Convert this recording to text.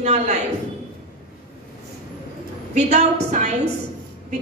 In our life. Without science, we